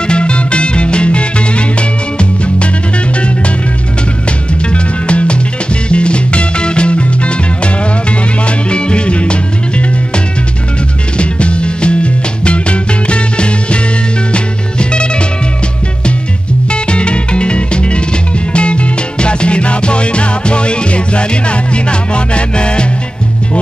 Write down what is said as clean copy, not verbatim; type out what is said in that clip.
Ah, Mama Lili. Kasi na boyi na boyi ezali na ntina monene.